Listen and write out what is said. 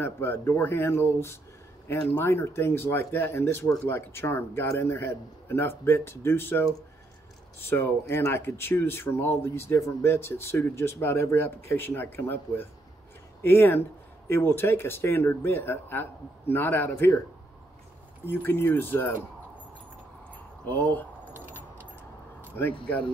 Up door handles and minor things like that, and this worked like a charm. Got in there, had enough bit to do so. And I could choose from all these different bits. It suited just about every application I come up with. And it will take a standard bit, not out of here. You can use, oh, I think I got